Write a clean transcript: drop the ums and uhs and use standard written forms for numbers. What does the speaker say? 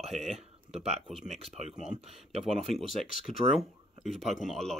Here, the back was mixed Pokemon. The other one I think was Excadrill, who's a Pokemon that I